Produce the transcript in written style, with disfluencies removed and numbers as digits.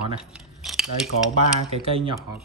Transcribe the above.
Này. Đây có ba cái cây nhỏ.